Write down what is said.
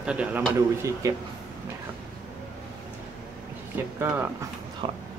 ก็เดี๋ยวเรามาดูวิธีเก็บนะครับ วิธีเก็บก็ถอด